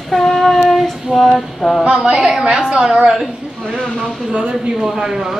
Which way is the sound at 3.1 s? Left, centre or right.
Centre.